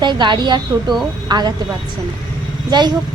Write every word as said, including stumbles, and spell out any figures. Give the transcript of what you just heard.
তাই গাড়ি আর টোটো আগাতে পারছে না। যাই হোক।